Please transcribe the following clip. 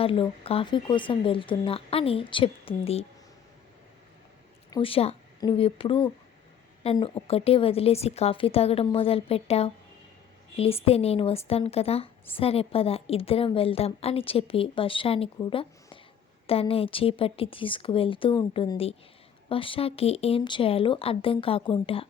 లో కాఫీ కోసం వెళ్తున్నా అని చెప్తుంది. ఉషా, నువ్వెప్పుడు నన్ను ఒక్కటే వదిలేసి కాఫీ తాగడం మొదలుపెట్టావు? పిలిస్తే నేను వస్తాను కదా, సరే పద ఇద్దరం వెళ్దాం అని చెప్పి వర్షాన్ని కూడా తనే చేపట్టి తీసుకువెళ్తూ ఉంటుంది. వర్షాకి ఏం చేయాలో అర్థం కాకుండా.